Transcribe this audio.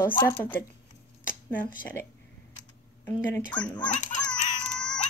Close up of the... No, shut it. I'm gonna turn them off.